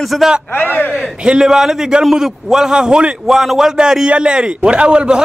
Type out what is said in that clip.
Sida xildhibaanadii Galmudug walha huli waana wal dhaariya la eri. War awalba.